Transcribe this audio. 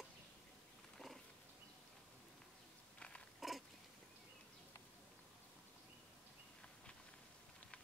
(no speech)